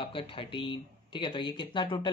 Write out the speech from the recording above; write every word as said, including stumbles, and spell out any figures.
आपका थर्टीन, ठीक है। तो ये कितना टोटल।